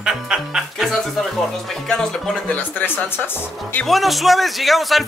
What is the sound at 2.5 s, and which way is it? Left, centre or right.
Speech, left.